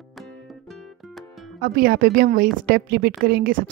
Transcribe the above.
अब यहाँ पे भी हम वही स्टेप रिपीट करेंगे।